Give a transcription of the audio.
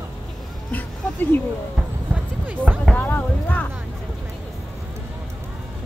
퍼뜨기고. 오빠 찍고 있어? 날아올라. 나 안 찍을래.